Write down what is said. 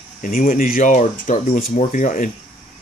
And he went in his yard and started doing some work in the yard, and